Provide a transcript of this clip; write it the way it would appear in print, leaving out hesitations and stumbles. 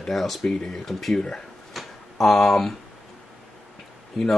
Down speed of your computer.